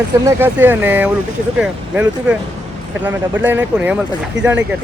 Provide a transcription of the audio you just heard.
કરી નાખ્યા છે અને ઓલું ટીચર શું કે મેલું થયું કે એટલા માટે બદલાઈ નાખ્યું ને હેમલ પછી ખીજાણી કે.